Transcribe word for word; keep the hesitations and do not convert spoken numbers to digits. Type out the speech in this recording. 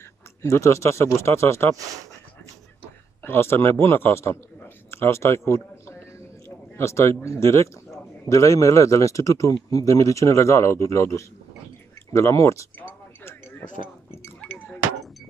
Du-te asta să gustați asta. Asta e mai bună ca asta. Asta e cu... Asta e direct de la I M L, de la Institutul de Medicină Legală au dus, le-au dus. De la morți. Asta.